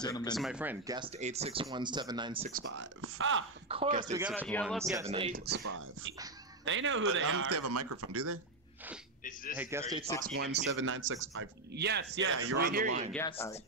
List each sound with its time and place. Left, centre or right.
0.0 s speech: centre
0.4 s speech: centre
2.5 s speech: right
3.6 s speech: right
4.2 s speech: centre
5.0 s speech: centre
5.3 s a man's voice: right
9.2 s a man's voice: left
9.6 s speech: centre
10.3 s speech: right
13.4 s speech: centre